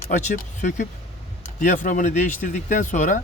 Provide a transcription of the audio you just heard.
Açıp söküp diyaframını değiştirdikten sonra.